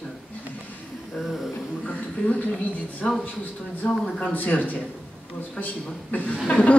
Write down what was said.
Мы как-то привыкли видеть зал, чувствовать зал на концерте. Вот, спасибо.